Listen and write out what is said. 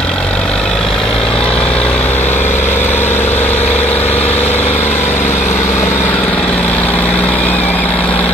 (no speech)